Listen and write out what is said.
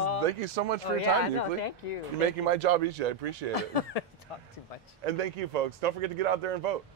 Thank you so much for your time, Euclid. No, thank you. You're making my job easier. I appreciate it. Talk too much. And thank you, folks. Don't forget to get out there and vote.